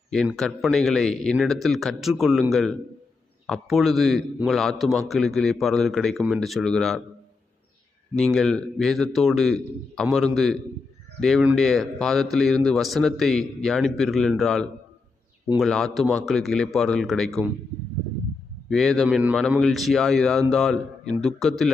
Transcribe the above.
என் கற்பனைகளை என்னிடத்தில் கற்றுக்கொள்ளுங்கள், அப்பொழுது உங்கள் ஆத்துமாக்களுக்கு இளைப்பாறுதல் கிடைக்கும் என்று சொல்கிறார். நீங்கள் வேதத்தோடு அமர்ந்து தேவனுடைய பாதத்தில் இருந்து வசனத்தை தியானிப்பீர்கள் என்றால் உங்கள் ஆத்துமாக்களுக்கு இளைப்பாறுதல் கிடைக்கும். வேதம் என் மனமகிழ்ச்சியாய் இருந்தால் என் துக்கத்தில்.